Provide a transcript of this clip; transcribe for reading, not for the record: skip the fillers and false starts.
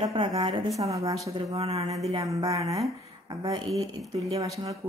പ്രകാരം ഇത് സമപാർശ്വ ത്രികോണമാണ്, ഇത് ലംബാണ്. അപ്പോൾ ഈ തുല്യവശങ്ങൾ.